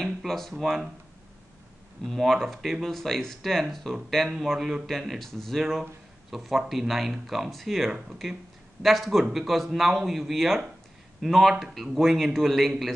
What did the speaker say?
Plus 1 mod of table size 10, so 10 modulo 10, it's 0, so 49 comes here. Okay, that's good because now we are not going into a linked list.